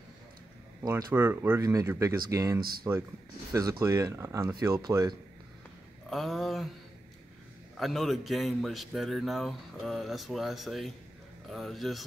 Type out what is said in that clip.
Lawrence, where have you made your biggest gains, like physically and on the field play? I know the game much better now. That's what I say. Just